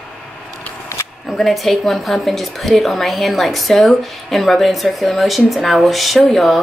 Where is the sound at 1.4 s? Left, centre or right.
Centre.